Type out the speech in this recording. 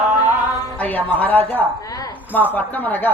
అయ్యా మహారాజా, మా పట్నమనగా.